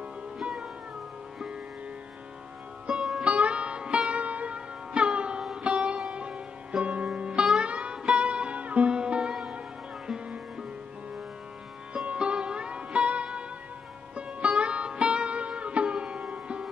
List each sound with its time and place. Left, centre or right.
0.4 s music: centre
2.9 s sitar: centre
3.3 s music: right
6.1 s sitar: right
7.2 s music: centre
12.1 s music: centre